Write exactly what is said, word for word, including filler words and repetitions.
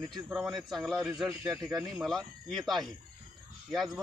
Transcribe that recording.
निश्चितप्रमाणे चांगला रिझल्ट त्या ठिकाणी मला येत आहे. याचबरोबर.